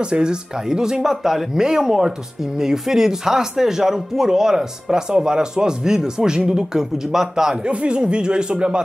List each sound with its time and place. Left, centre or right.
0.0 s speech: right
7.6 s speech: right